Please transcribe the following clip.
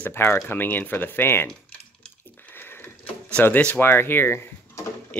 The power coming in for the fan. So this wire here